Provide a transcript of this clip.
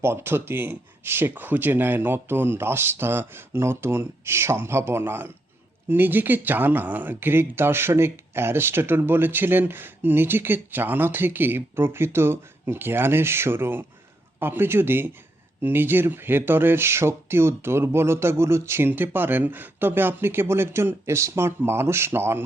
পদ্ধতি। সে খুঁজে নেয় নতুন রাস্তা, নতুন সম্ভাবনা। নিজেকে জানা। গ্রিক দার্শনিক অ্যারিস্টটল বলেছিলেন, নিজেকে জানা থেকেই প্রকৃত জ্ঞানের শুরু। আপনি যদি নিজের ভেতরের শক্তি ও দুর্বলতাগুলো চিনতে পারেন, তবে আপনি কেবল একজন স্মার্ট মানুষ নন।